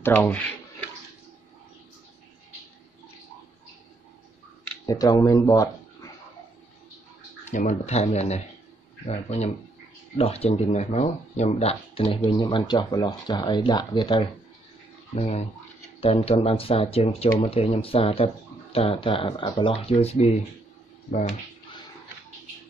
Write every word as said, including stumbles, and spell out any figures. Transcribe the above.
ត្រង់នៅត្រង់ main board ខ្ញុំបានបន្ថែមវានេះបាទព្រោះខ្ញុំដោះចេញពីនេះមកខ្ញុំដាក់ទៅនេះវិញខ្ញុំបានចោះប្រឡោះចោះអីដាក់វាទៅហ្នឹងហើយតែមិនទាន់បានផ្សារជើងចូលមកទេខ្ញុំផ្សារតែតាតាប្រឡោះ U S B បាទ។